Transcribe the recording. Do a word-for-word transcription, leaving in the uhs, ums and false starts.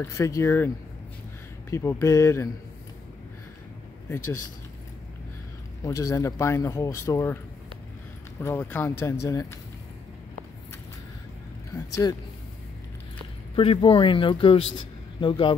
Figure, and people bid, and they just will just end up buying the whole store with all the contents in it. That's it. Pretty boring. No ghost, no goblin.